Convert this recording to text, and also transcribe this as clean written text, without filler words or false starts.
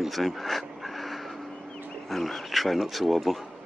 Time and try not to wobble.